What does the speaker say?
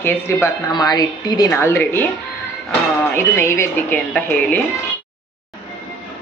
ಕೇಸರಿ ಭಾತ್ನ ಮಾಡಿ ಇಟ್ಟಿದ್ದೀನಿ ಆಲ್ರೆಡಿ. ಇದು ನೈವೇದ್ಯಕ್ಕೆ ಅಂತ ಹೇಳಿ.